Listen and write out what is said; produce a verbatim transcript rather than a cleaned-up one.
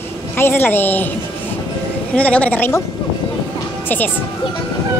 Ah, esa es la de... ¿No es la de Over the Rainbow? Sí, sí es.